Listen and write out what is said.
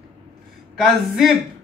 কাজিব।